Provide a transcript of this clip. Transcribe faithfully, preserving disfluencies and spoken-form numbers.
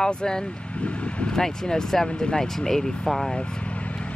nineteen oh seven to nineteen eighty-five.